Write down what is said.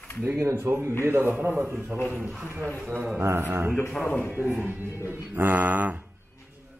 내기는 저기 위에다가 하나만 좀 잡아주면 튼튼하니까 용접 하나만 더 때리면 되니까. 아.